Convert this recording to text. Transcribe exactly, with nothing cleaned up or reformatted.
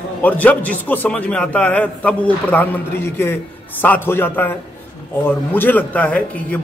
और जब जिसको समझ में आता है तब वो प्रधानमंत्री जी के साथ हो जाता है। और मुझे लगता है कि ये।